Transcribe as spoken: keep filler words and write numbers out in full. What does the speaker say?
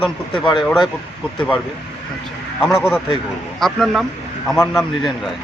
করতে পারে, ওরাই করতে পারবে। আচ্ছা। আমরা কোথা থেকে করবো? আপনার নাম? আমার নাম নীরেন রায়।